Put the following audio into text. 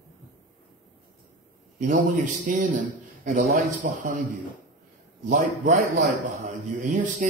You know, when you're standing and the light's behind you, bright light behind you, and you're standing.